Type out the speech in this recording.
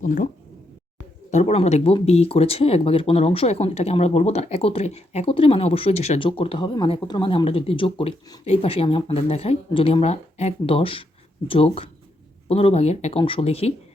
15। তারপর আমরা দেখব বি করেছে 1 ভাগের 15 অংশ। এখন এটাকে আমরা বলবো তার একত্রে। একত্রে মানে অবশ্যই যেটা যোগ করতে হবে, মানে একত্রে মানে আমরা যদি যোগ করি, এই পাশে আমি আপনাদের দেখাই, যদি আমরা 1 10 যোগ 15 ভাগের এক অংশ লিখি।